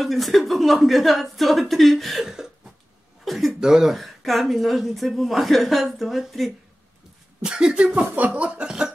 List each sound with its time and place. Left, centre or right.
0.0 s a woman's voice: centre
7.4 s speech: centre
8.1 s a sound: right